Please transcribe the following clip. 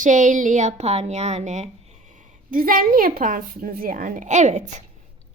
Şeyli yapan yani. Düzenli yapansınız yani. Evet.